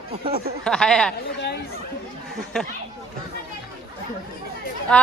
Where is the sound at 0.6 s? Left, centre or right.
Centre.